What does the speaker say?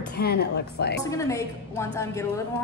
10 it looks like. I'm also gonna make, once I get a little more